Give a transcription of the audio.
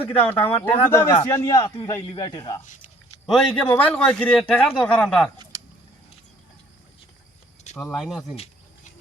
কিতা করতাম? আমার টেকা দরকার। বেচিয়া নিয়া তুমি পাইলিবায় টেকা। ওই, ইগে মোবাইল কয় কি রে? টেকার দরকার আমরার। তোর লাইন আছে নি?